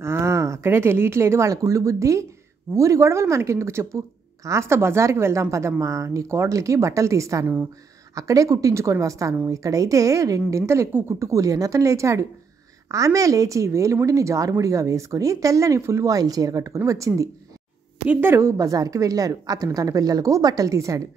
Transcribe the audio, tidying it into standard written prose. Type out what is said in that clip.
అక్కడే తెలియట్లేదు వాళ్ళ కుళ్ళు బుద్ధి. ఊరి గొడవలు మనకెందుకు చెప్పు. కాస్త బజారుకి వెళ్దాం పదమ్మా, నీ కోడలికి బట్టలు తీస్తాను, అక్కడే కుట్టించుకొని వస్తాను. ఇక్కడైతే రెండింతలు ఎక్కువ కుట్టుకూలి అని అతను లేచాడు. ఆమె లేచి వేలుముడిని జారుముడిగా వేసుకుని తెల్లని ఫుల్ వాయిల్ చీర కట్టుకుని వచ్చింది. ఇద్దరు బజార్కి వెళ్ళారు. అతను తన పిల్లలకు బట్టలు తీశాడు.